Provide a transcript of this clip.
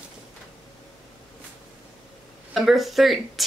Number 13.